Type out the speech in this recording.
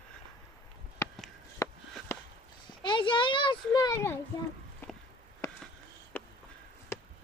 Ece.